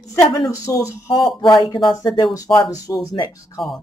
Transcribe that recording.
Seven of Swords, heartbreak, and I said there was Five of Swords next card.